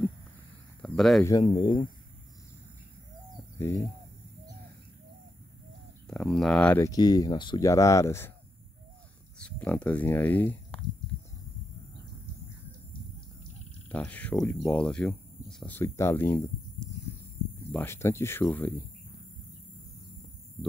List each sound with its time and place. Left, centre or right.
0.8 s speech: centre
1.2 s speech: centre
3.5 s speech: centre
6.0 s speech: centre
9.4 s speech: centre
13.8 s speech: centre
17.7 s speech: centre